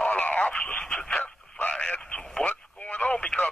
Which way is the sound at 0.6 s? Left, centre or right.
Centre.